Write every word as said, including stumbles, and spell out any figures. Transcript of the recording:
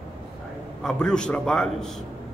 Abriu os trabalhos.